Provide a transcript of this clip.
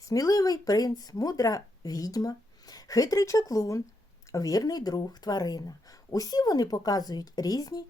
Сміливий принц, мудра відьма, хитрий чаклун, вірний друг тварина. Усі вони показують різні